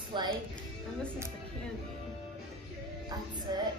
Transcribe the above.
Like. And this is the candy. That's it.